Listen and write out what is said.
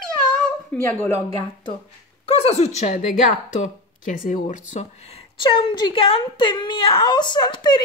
Miau, miagolò Gatto. Cosa succede, Gatto? Chiese Orso. C'è un gigante miau salterino.